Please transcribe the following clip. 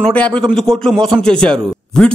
159 కోట్లు మోసం చేశారు. వీటి